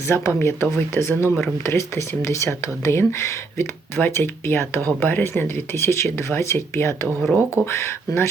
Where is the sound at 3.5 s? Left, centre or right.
Left.